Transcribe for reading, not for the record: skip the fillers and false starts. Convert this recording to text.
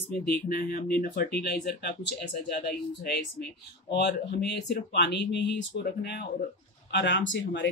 इसमें देखना है हमने, न फर्टिलाइज़र का कुछ ऐसा ज़्यादा यूज़ है इसमें, और हमें सिर्फ पानी में ही इसको रखना है और आराम से हमारे।